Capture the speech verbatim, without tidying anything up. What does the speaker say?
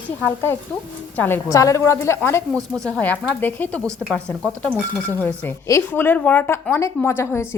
হালকা একটু চালের গুঁড়া। চালের গুঁড়া দিলে অনেক মুচমুচে হয়, আপনারা দেখেই তো বুঝতে পারছেন কতটা মুচমুচে হয়েছে। এই ফুলের বড়াটা অনেক মজা হয়েছে।